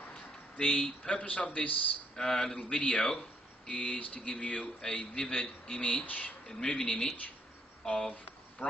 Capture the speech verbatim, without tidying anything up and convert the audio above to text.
The purpose of this uh, little video is to give you a vivid image and moving image of